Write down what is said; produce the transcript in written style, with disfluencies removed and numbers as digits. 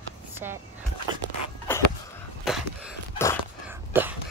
Set.